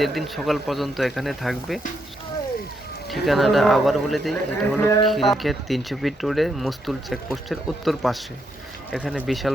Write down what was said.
দিন সকাল পর্যন্ত এখানে থাকবে। ঠিকানাটা আবার বলে দিই, এটা হলো খিলক্ষেত 300 ফিট রোডে মস্তুল চেকপোস্টের উত্তর পাশে। এখানে বিশাল।